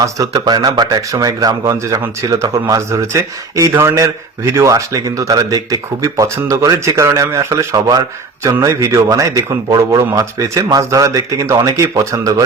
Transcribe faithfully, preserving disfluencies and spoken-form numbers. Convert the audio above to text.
মাছ ধরতে পারে না, বাট একসময় গ্রামগঞ্জে যখন ছিল তখন মাছ ধরেছে। এই ধরনের ভিডিও আসলে কিন্তু তারা দেখতে খুবই পছন্দ করে, যে কারণে আমি আসলে সবার জন্যই ভিডিও বানাই। দেখুন বড় বড় মাছ পেয়েছে। মাছ ধরা দেখতে কিন্তু অনেকেই পছন্দ করে।